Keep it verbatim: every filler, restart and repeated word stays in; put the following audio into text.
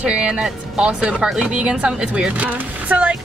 That's also partly vegan. Some it's weird. So like.